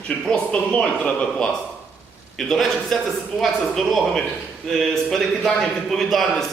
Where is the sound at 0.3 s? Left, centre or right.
Centre.